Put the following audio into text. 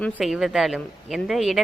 செய்வதாலும் எந்த.